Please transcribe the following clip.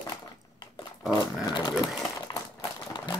Oh man, I really.